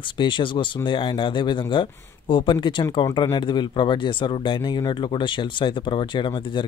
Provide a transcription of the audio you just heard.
స్పేషియస్గా వస్తుంది. అండ్ అదేవిధంగా open kitchen counter అనేది వీళ్ళు ప్రొవైడ్ చేస్తారు. డైనింగ్ యూనిట్లో కూడా షెల్ఫ్స్ అయితే ప్రొవైడ్ చేయడం అయితే జరిగింది.